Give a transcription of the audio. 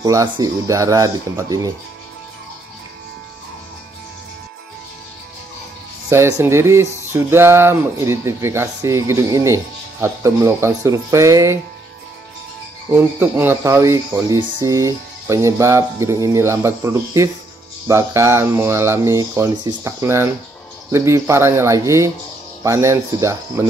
Sirkulasi udara di tempat ini. Saya sendiri sudah mengidentifikasi gedung ini atau melakukan survei untuk mengetahui kondisi penyebab gedung ini lambat produktif, bahkan mengalami kondisi stagnan. Lebih parahnya lagi, panen sudah menurun.